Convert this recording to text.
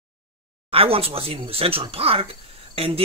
I once was in Central Park, and